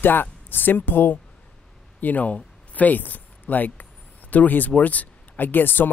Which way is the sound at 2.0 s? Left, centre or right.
Left.